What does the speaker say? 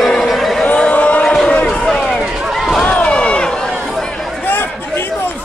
Left the emo.